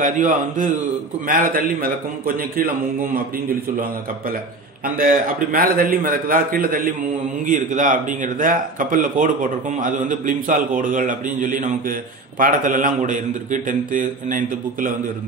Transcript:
அதிவா வந்து மேலே தள்ளி மிதக்கும், கொஞ்சம் கீழே முங்கும் அப்படின்னு சொல்லி சொல்லுவாங்க கப்பலை. அந்த அப்படி மேலே தள்ளி மிதக்குதா கீழே தள்ளி முங்கி இருக்குதா அப்படிங்கிறத கப்பலில் கோடு போட்டிருக்கும். அது வந்து பிளிம்சால் கோடுகள் அப்படின்னு சொல்லி நமக்கு பாடத்துலலாம் கூட இருந்திருக்கு, 10th 9th புக்கில் வந்து.